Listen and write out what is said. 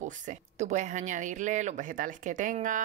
puse. Tú puedes añadirle los vegetales que tengas.